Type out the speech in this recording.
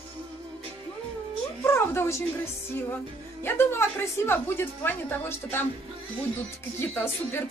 Правда, очень красиво. Я думала, красиво будет в плане того, что там будут какие-то супер.